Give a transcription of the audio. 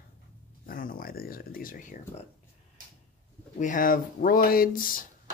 I don't know why these are here, but we have Roids.